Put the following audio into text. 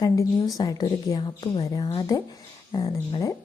Continuous ആയിട്ടൊരു gap വരാതെ നിങ്ങൾ.